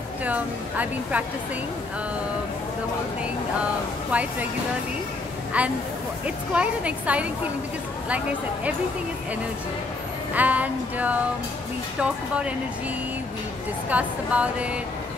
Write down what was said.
I've been practicing the whole thing quite regularly, and it's quite an exciting feeling because, like I said, everything is energy, and we talk about energy, we discuss about it.